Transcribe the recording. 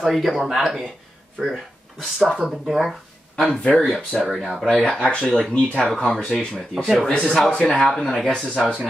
Thought you'd get more mad at me for the stuff I've been doing. I'm very upset right now, but I actually need to have a conversation with you. Okay, so if this is how it's going to happen, then I guess this is how it's going to